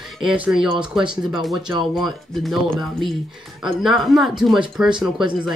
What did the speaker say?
Answering y'all's questions about what y'all want to know about me. I'm not too much personal questions.